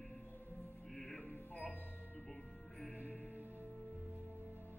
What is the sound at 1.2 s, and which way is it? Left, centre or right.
Music, left.